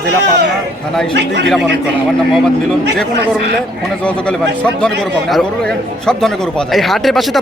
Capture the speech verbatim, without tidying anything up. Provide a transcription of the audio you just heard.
জেলা পাবনা, থানা ঈশ্বরদী, গ্রাম অরণখোলা। আমার নাম মোহাম্মদ মিলন। যে কোনো গরু নিলে ফোনে যোগাযোগ করলে পাবেন, সব ধরনের গরু পাবেন। আর গরু এখানে সব ধরনের গরু পাওয়া যায়। এই হাটের পাশে তো।